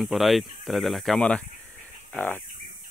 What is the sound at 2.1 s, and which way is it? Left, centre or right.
Speech, left.